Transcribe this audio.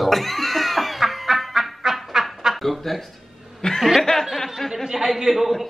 Kooktekst? Wat jij wil.